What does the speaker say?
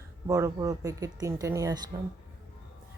বড় বড় প্যাকেট তিনটে নিয়ে আসলাম।